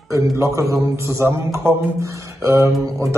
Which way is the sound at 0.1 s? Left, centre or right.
Right.